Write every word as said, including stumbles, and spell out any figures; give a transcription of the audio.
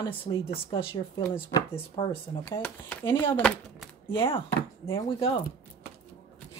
Honestly discuss your feelings with this person, okay? Any other, yeah, there we go.